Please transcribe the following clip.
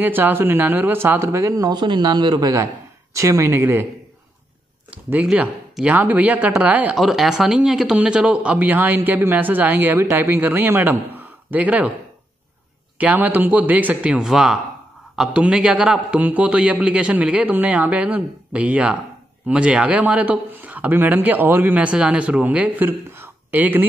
499 रुपये, 7 रुपये के 999 रुपये का है 6 महीने के लिए। देख लिया, यहाँ भी भैया कट रहा है। और ऐसा नहीं है कि तुमने चलो अब यहाँ इनके अभी मैसेज आएंगे, अभी टाइपिंग कर रही है मैडम, देख रहे हो, क्या मैं तुमको देख सकती हूँ, वाह। अब तुमने क्या करा, तुमको तो ये एप्लीकेशन मिल गई, तुमने यहाँ पे भैया मजे आ गए हमारे तो। अभी मैडम के और भी मैसेज आने शुरू होंगे, फिर एक नहीं।